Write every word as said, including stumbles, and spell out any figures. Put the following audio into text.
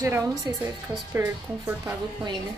Geral, não sei se eu ia ficar super confortável com ele.